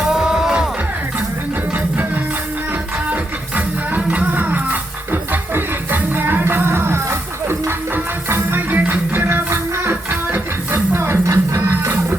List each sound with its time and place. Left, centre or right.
0.1 s music: centre
3.1 s music: right
8.7 s music: right
11.3 s music: right